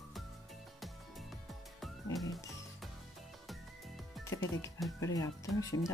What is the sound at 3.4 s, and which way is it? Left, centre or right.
Music, centre.